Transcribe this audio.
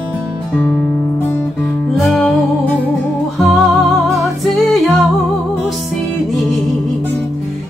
留下只有思念。